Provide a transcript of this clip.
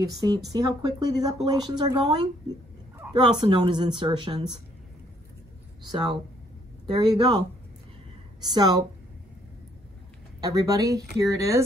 You've seen, see how quickly these epilations are going? They're also known as insertions. So there you go. So everybody, here it is.